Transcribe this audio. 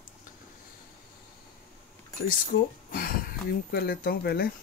तो इसको रिमूव कर लेता हूँ पहले।